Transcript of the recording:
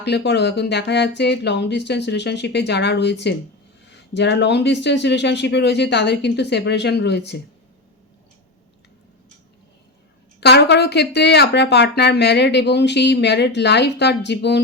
থাকলে পরেও এখন দেখা যাচ্ছে লং ডিস্টেন্স রিলেশনশিপে যারা রয়েছেন, যারা লং ডিস্টেন্স রিলেশনশিপে রয়েছে, তাদের কিন্তু সেপারেশন রয়েছে। কারো কারো ক্ষেত্রে আপনার পার্টনার ম্যারিড এবং সেই ম্যারিড লাইফ তার জীবন।